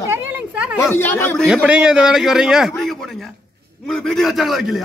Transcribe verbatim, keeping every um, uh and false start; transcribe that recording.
தெரியலைங்க சார். எப்படிங்க இந்த வேலைக்கு வர்றீங்க? எப்படிங்க போனீங்க? உங்களுக்கு மீட்டிங் வச்சாங்களா வைக்கலையா?